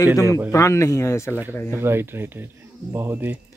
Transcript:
एकदम प्राण नहीं है ऐसा लग रहा है। Right right right, बहुत ही।